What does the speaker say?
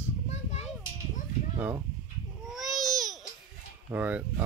No? All right.